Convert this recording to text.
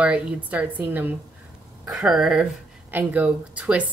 You'd start seeing them curve and go twist.